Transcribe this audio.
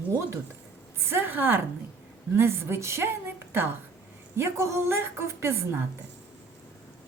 Одуд – це гарний, незвичайний птах, якого легко впізнати.